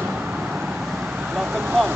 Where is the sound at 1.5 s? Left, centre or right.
Right.